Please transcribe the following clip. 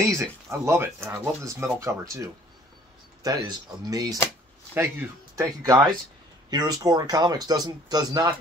Amazing. I love it. And I love this metal cover too. That is amazing. Thank you. Thank you guys. Heroes Corner Comics does not